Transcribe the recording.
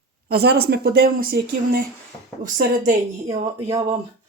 А зараз ми подивимося, які вони всередині. Я вам.